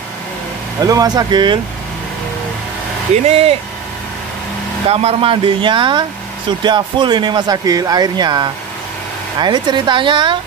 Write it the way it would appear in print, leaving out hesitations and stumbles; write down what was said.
Halo Mas Agil. Ini kamar mandinya sudah full ini Mas Agil airnya. Nah, ini ceritanya.